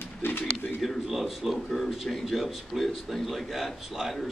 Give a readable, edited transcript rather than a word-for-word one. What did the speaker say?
They feed big hitters a lot of slow curves, change ups, splits, things like that, sliders.